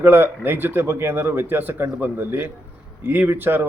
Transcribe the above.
ನೈಜತೆ ಬಗ್ಗೆ ಏನಾದ್ರು ವ್ಯತ್ಯಾಸ ಕಂಡು ಬಂದಲ್ಲಿ ಈ ವಿಚಾರ.